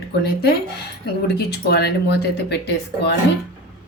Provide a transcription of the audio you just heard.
పెట్టుకొని అయితే ఉడికించుకోవాలండి. మూత అయితే పెట్టేసుకోవాలి.